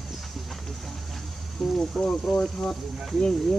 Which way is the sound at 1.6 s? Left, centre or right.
Centre.